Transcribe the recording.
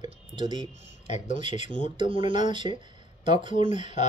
যদি একদম শেষ মুহূর্তেও মনে না আসে, তখন